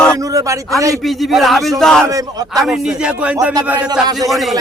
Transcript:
আমি বিজিবির হাবিলদার, আমি নিজে গোয়েন্দা বিভাগে চাকরি করি।